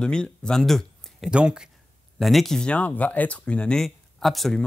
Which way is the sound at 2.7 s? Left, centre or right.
Left.